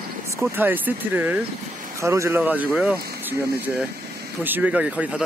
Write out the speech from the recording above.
스코타이 시티를 가로질러 가지고요. 지금 이제 도시 외곽에 거의 다.